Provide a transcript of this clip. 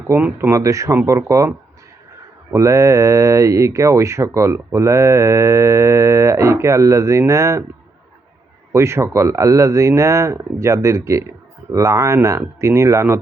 কুম তোমাদের সম্পর্ক, উলাইকা ওই সকল, উলাইকা আল্লাযিনা ওই সকল, আল্লাযিনা যাদেরকে, লাআনা তিনি লানত।